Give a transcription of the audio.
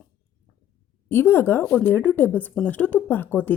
ಇವಾಗ ಒಂದು 2 ಟೇಬಲ್ ಸ್ಪೂನಷ್ಟು ತುಪ್ಪ ಹಾಕ್ಕೋತೀನಿ.